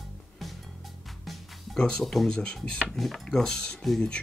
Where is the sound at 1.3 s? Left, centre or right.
Centre.